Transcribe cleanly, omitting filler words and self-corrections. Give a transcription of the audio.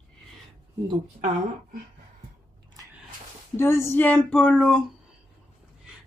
Donc un. Deuxième polo.